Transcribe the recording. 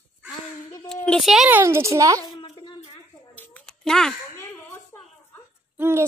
இங்கே சேர இருந்துச்சுல? மட்டும்தான் மேட்ச் விளாடுவோம். நான் இங்கே.